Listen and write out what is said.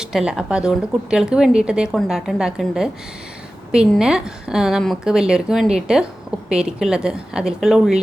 ഇഷ്ടമല്ല. അപ്പോൾ അതുകൊണ്ട് കുട്ടികൾക്ക് വേണ്ടിയിട്ട് ഇതേ കൊണ്ടാട്ടം ഉണ്ടാക്കുന്നുണ്ട്. പിന്നെ നമുക്ക് വലിയവർക്ക് വേണ്ടിയിട്ട് ഉപ്പേരിക്കുള്ളത് അതിലേക്കുള്ള ഉള്ളി.